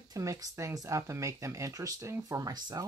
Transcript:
To mix things up and make them interesting for myself.